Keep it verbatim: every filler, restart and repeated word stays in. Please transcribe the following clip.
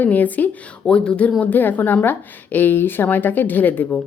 নিয়েছি, ওই দুধের মধ্যে এখন আমরা এই সেমাইটাকে ঢেলে দেব।